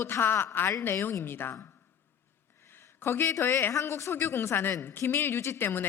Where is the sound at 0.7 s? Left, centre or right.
Left.